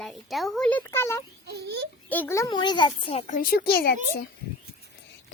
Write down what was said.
এটাও হলুদ কালার। এগুলো মরে যাচ্ছে এখন, শুকিয়ে যাচ্ছে।